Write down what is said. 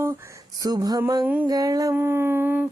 శుభమంగళం.